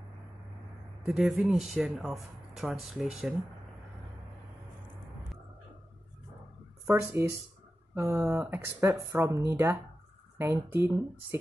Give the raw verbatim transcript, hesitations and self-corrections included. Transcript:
The definition of translation. First is uh, expert from NIDA nineteen.